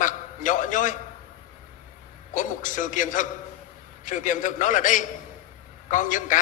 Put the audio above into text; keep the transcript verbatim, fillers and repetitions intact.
Mặt nhỏ nhoi của một sự kiện thực. Sự kiện thực nó là đây. Còn những cái.